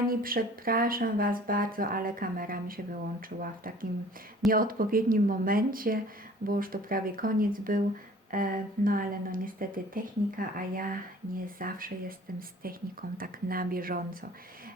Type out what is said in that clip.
Przepraszam Was bardzo, ale kamera mi się wyłączyła w takim nieodpowiednim momencie, bo już to prawie koniec był. No ale no niestety technika, a ja nie zawsze jestem z techniką tak na bieżąco.